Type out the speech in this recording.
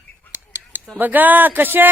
बघा कसे.